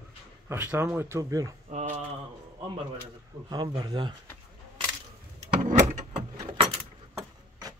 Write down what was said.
A šta mu je to bilo? Ambar valjda za kulu. Ambar, da.